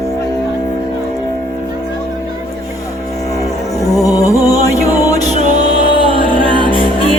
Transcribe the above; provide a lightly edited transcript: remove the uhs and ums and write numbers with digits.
Ой, учора.